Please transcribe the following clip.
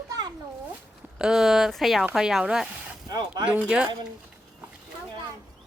กัดหนู เออเขย่าเขย่าด้วย เอาไป ยุงเยอะ ให้มัน เท่ากัน